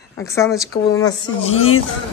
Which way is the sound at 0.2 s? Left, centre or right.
Centre.